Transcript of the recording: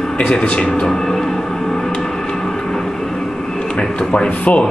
e 700. Metto qua in fondo.